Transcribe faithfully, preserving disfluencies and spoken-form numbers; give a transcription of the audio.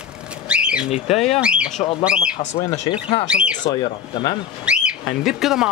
النتايه ما شاء الله رمت حصويه أنا شايفها عشان قصيرة، تمام. هنجيب كده مع.